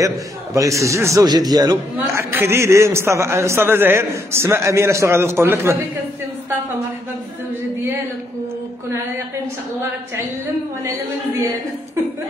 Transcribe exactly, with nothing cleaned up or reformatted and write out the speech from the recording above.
باغي يسجل الزوجة ديالو، اكدي لي مصطفى مصطفى زاهر. اسماء امينه شنو غادي تقول لك؟ مرحبا بك السي مصطفى، مرحبا بالزوجه ديالك، وكون على يقين ان شاء الله غتعلم ونعلم مزيان.